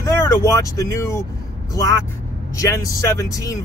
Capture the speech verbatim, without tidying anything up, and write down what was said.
There to watch the new Glock Gen seventeen.